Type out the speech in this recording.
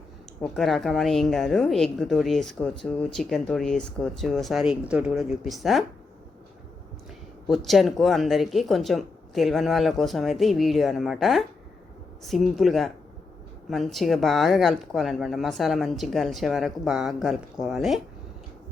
ఒక్క రకమని ఏం కాదు, ఎగ్ తోటి చేసుకోవచ్చు, చికెన్ తోటి చేసుకోవచ్చు. ఒకసారి ఎగ్ తోటి కూడా చూపిస్తా. వచ్చనుకో అందరికీ, కొంచెం తెలియని వాళ్ళ కోసం అయితే ఈ వీడియో అనమాట. సింపుల్గా మంచిగా బాగా కలుపుకోవాలన్నమాట. మసాలా మంచిగా కలిసే వరకు బాగా కలుపుకోవాలి.